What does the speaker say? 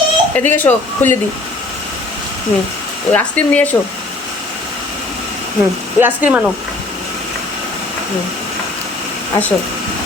এদিকে এসো, খুলে দি। ওই আইসক্রিম নিয়ে এসো। ওই আইসক্রিম আনো। আসো।